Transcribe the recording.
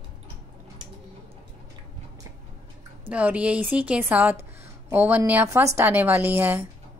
और ये इसी के साथ ओवन्या फर्स्ट आने वाली है।